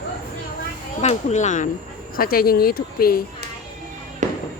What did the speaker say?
บ้านคุณหลาน เขาจะอย่างนี้ทุกปี